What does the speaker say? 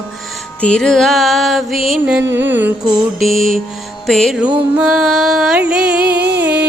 திரு ஆவினன்குடி பெருமாளே.